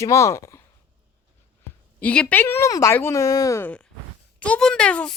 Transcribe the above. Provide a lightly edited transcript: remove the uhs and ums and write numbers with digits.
이게 백룸 말고는 좁은 데서.